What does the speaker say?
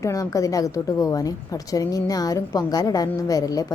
വേണം നമുക്കതിന്റെ അകത്തോട്ട് പോകാൻ. പഠിച്ചോനെങ്കിൽ ഇന്നെ ആരും പൊങ്കാലിടാനൊന്നും വരല്ലേ.